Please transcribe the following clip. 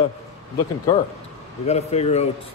looking car. We got to figure out.